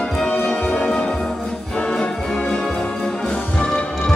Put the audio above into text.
(no speech)